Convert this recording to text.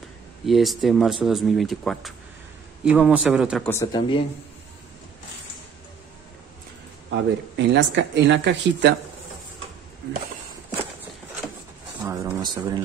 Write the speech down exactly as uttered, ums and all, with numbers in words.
Y este marzo dos mil veinticuatro. Y vamos a ver otra cosa también. A ver, en las ca-, en la cajita. A ver, vamos a ver en